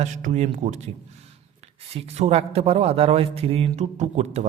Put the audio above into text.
-2m করছি। 6ও রাখতে পারো, আদারওয়াইজ 3 ইন্টু 2 করতে পারো।